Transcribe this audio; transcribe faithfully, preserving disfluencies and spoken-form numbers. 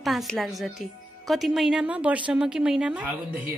पाँच लाख जति। कति महिनामा, वर्षमा कि महिनामा? फागुनदेखि।